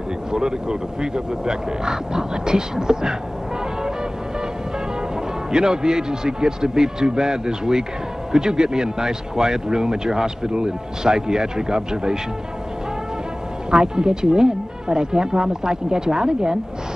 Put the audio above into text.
The political defeat of the decade. Politicians. You know, if the agency gets to be too bad this week, could you get me a nice quiet room at your hospital in psychiatric observation? I can get you in, but I can't promise I can get you out again.